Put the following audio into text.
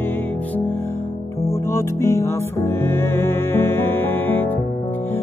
Do not be afraid.